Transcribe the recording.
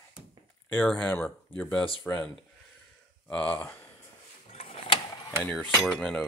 Airhammer, your best friend. And your assortment of